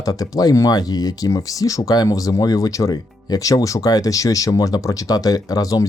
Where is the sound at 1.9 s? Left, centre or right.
Left.